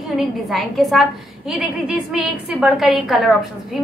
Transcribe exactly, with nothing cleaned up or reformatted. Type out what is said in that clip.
Unique design के साथ। ये देख लीजिए, इसमें एक से बढ़कर एक कलर ऑप्शंस भी।